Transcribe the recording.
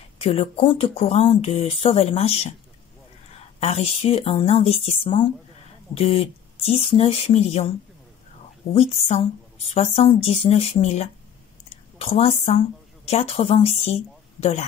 Que le compte courant de Sovelmash a reçu un investissement de 19 879 386 $.